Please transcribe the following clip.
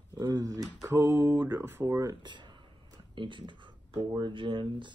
There's the code for it. Ancient Origins.